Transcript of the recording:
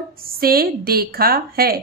से देखा है।